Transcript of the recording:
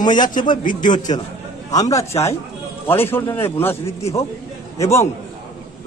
কমে যাচ্ছে বা বৃদ্ধি হচ্ছে না। আমরা চাই পলিসি হোল্ডারের বোনাস বৃদ্ধি হোক এবং।